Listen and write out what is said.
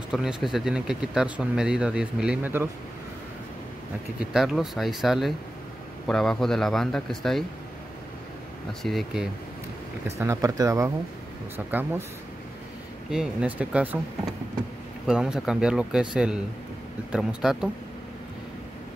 Los tornillos que se tienen que quitar son medida 10 milímetros. Hay que quitarlos. Ahí sale por abajo de la banda que está ahí. Así de que el que está en la parte de abajo lo sacamos. Y en este caso pues vamos a cambiar lo que es el termostato.